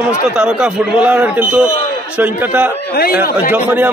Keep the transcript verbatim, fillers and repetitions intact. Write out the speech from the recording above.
সমস্ত তারকা ফুটবলারের কিন্তু সংখ্যাটা যখনই।